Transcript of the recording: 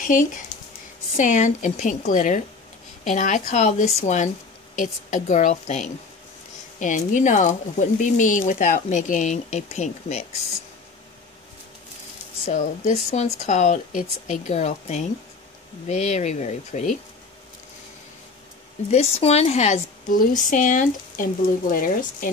Pink sand and pink glitter, and I call this one It's a Girl Thing. And you know, it wouldn't be me without making a pink mix. So this one's called It's a Girl Thing. Very, very pretty. This one has blue sand and blue glitters, and